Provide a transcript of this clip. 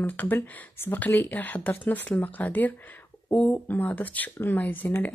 من قبل سبق لي حضرت نفس المقادير وما ضفتش المايزينا.